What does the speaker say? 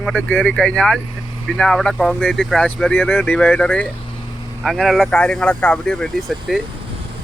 അങ്ങോട്ട് കയറി കഴിഞ്ഞാൽ പിന്നെ അവിടെ concrete, crash barrier, divider, അങ്ങനെയുള്ള കാര്യങ്ങളൊക്കെ അവിടെ റെഡി സെറ്റ്.